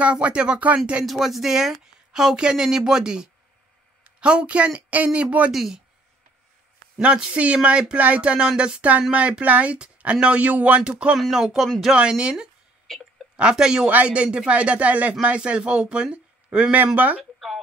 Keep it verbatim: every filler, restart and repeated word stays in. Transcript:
Off whatever content was there. How can anybody, how can anybody not see my plight and understand my plight? And now you want to come now, come join in? After you identify that I left myself open, remember?